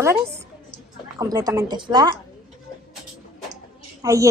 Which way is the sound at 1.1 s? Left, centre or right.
Centre.